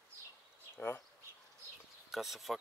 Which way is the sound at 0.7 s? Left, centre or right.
Left.